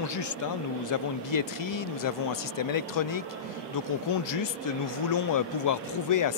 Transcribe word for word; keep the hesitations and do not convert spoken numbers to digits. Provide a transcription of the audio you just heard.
Juste, hein, nous avons une billetterie, nous avons un système électronique, donc on compte juste. Nous voulons pouvoir prouver à